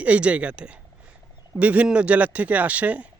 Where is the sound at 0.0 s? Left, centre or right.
Centre.